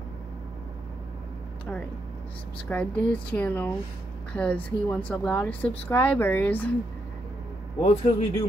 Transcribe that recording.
Alright, subscribe to his channel, because he wants a lot of subscribers. Well, it's because we do